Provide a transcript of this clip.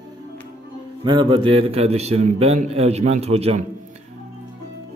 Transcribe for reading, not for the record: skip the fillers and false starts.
Merhaba değerli kardeşlerim, ben Ercüment Hocam.